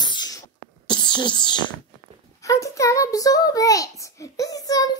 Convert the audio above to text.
How did that absorb it? This is